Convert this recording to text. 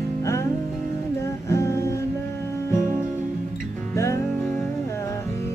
Alaala. Dahil.